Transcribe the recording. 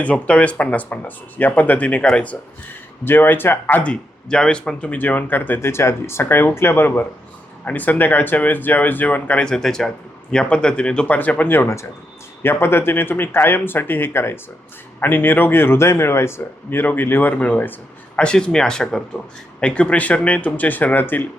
झोपता वेळेस 50-50 वेळेस या पद्धतीने करायचं. जेवायच्या आधी, ज्यावेळेस पण तुम्ही जेवण करताय त्याच्या आधी, सकाळी उठल्याबरोबर आणि संध्याकाळच्या वेळेस ज्यावेळेस जेवण करायचं त्याच्या आधी, या पद्धतीने दुपारच्या पण जेवणाच्या आधी, या पद्धतीने तुम्ही कायमसाठी हे करायचं आणि निरोगी हृदय मिळवायचं, निरोगी लिव्हर मिळवायचं, अशीच मी आशा करतो. ॲक्युप्रेशरने तुमच्या शरीरातील